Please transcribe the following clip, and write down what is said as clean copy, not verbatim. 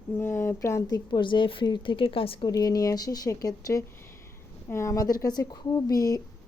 প্রান্তিক পর্যায়ে ফিল্ড থেকে কাজ করিয়ে নিয়ে আসি, সেক্ষেত্রে আমাদের কাছে খুবই।